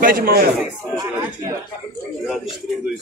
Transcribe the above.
Pé de mão, mano. Lado esquerdo.